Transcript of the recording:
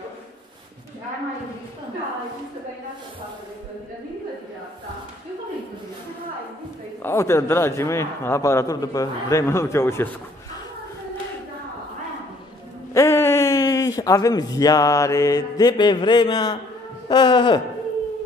Aia mai există? Da, există, dar e în altă parte de clădire, nu în clădirea asta. Eu cum e clădirea? Da, există. Uite, dragii mei, aparatură după vremea lui Ceaușescu. Ei, avem ziare de pe vremea.